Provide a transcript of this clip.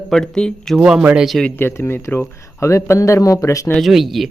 પડતી જોવા મળે છે, વિદ્યાર્થી મિત્રો. હવે 15મો પ્રશ્ન જોઈએ.